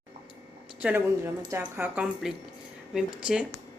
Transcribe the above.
চলো বন্ধুরা, আমার চা খাওয়া কমপ্লিট। আমি হচ্ছে।